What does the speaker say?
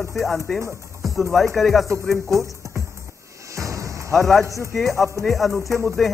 से अंतिम सुनवाई करेगा सुप्रीम कोर्ट। हर राज्य के अपने अनूठे मुद्दे।